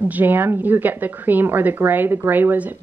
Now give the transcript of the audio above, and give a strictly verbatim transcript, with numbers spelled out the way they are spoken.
Jam. You could get the cream or the gray. The gray was